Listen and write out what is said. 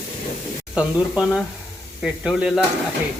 तंदूर पण पेटवलेला आहे.